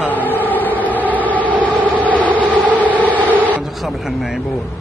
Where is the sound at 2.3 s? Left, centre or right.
Right.